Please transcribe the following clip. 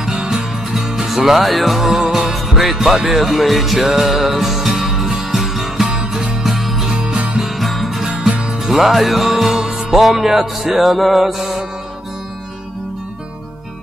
Знаю, в предпобедный час. Знаю, вспомнят все о нас.